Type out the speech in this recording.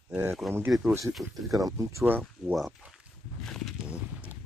Kuna mwingine pia ulioathirika na mchwa huu hapa.